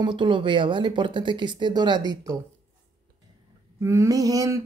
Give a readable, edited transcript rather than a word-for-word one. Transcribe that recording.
Como tú lo veas, ¿vale? Importante que esté doradito. Mi gente.